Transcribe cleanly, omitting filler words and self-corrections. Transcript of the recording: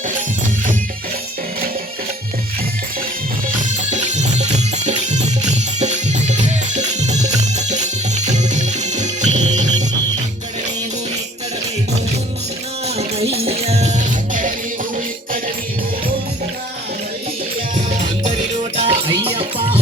అక్కడ నీవు ఇక్కడ నీవు ఉన్నావయ్యా. అందరి నోట అయ్యప్ప.